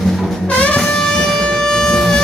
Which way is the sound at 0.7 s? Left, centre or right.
Centre.